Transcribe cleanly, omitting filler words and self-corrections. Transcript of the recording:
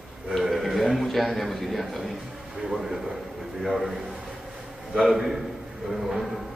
Que quedan muchas diapositivas todavía. Sí, bueno, ya está. Estoy ahora mismo. Dale, un momento.